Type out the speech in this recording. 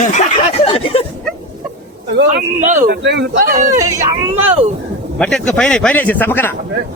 మట్టి ఎత్తుకో, పైన పైన వేసి సపకన.